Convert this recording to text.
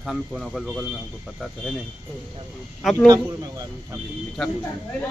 हम कौन अगल बगल में हमको पता तो है नहीं। आप लोग मीठापुर में।